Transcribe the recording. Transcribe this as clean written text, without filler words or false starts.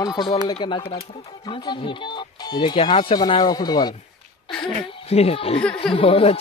कौन फुटबॉल लेके नाच रहा था? ये देखिए हाथ से बनाया हुआ फुटबॉल। बहुत अच्छा।